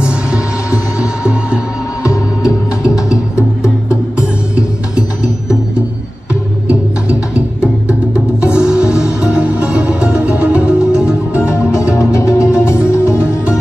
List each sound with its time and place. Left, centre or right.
0.0 s music: centre
2.0 s music: left
4.6 s music: centre
6.7 s music: centre
11.4 s music: left